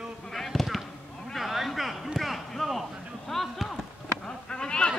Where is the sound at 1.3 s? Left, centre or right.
Centre.